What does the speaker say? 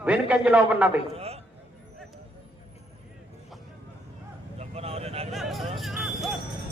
వెనుకంజలో ఉన్నవి.